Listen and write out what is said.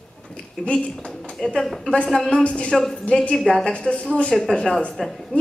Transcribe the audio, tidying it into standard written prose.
Ведь это в основном стишок для тебя, так что слушай, пожалуйста.